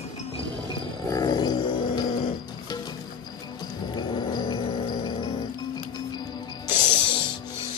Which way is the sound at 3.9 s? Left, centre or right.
Centre.